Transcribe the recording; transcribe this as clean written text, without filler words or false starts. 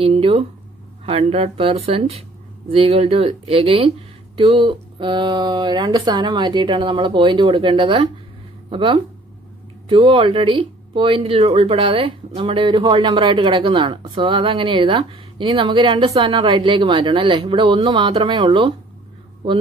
Into 100% equal to again 2, രണ്ട് സ്ഥാനം മാറ്റിയിട്ടാണ് നമ്മൾ പോയിന്റ് കൊടുക്കേണ്ടത്. അപ്പം 2 ഓൾറെഡി പോയിന്റിൽ ഉൾപ്പെടാതെ നമ്മുടെ ഒരു ഹോൾ നമ്പറായിട്ട് കിടക്കുന്നതാണ്. സോ അതങ്ങനെ എഴുതാം. ഇനി നമുക്ക് രണ്ട് സ്ഥാനം റൈറ്റിലേക്ക് മാറ്റണം അല്ലേ? ഇവിടെ ഒന്ന് മാത്രമേ ഉള്ളൂ.